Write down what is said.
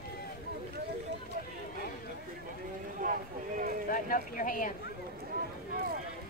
Sutton, open your hands.